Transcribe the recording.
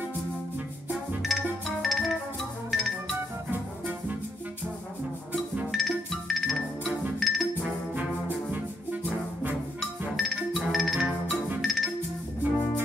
(no speech)